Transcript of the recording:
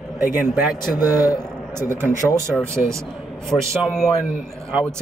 Again, back to the control surfaces. For someone, I would